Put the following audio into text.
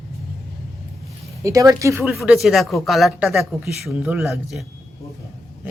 এটা আবার কি ফুল ফুটেছে দেখো, কালারটা দেখো কি সুন্দর লাগছে।